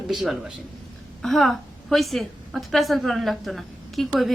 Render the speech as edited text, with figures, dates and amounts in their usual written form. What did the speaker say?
বেশি ভালোবাসেন। হ হইছে, অত পেশাল পড়ান লাগতো না, কি কইবে।